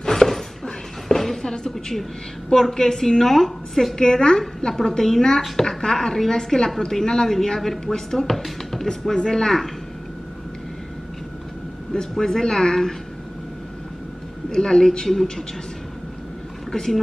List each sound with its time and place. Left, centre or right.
0.0 s a sound: centre
1.5 s a woman's voice: centre
11.9 s a woman's voice: centre
14.5 s a woman's voice: centre
16.7 s a woman's voice: centre